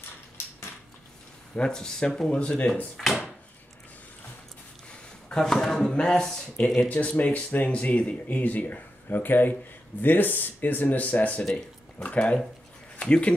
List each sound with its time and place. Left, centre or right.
1.5 s speech: centre
3.0 s drawer open or close: centre
5.3 s speech: centre
6.9 s speech: left